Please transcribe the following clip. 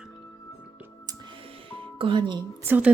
Kochani, co ten